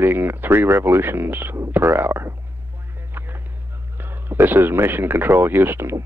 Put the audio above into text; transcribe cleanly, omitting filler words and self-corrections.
3 revolutions per hour. This is Mission Control Houston.